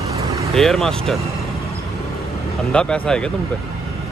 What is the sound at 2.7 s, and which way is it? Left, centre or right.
Speech, centre.